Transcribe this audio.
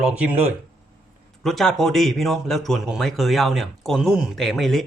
ลองชิมเลย รสชาติพอดีพี่น้องแล้วส่วนของไม้เคยยาวเนี่ยก็นุ่มแต่ไม่เละ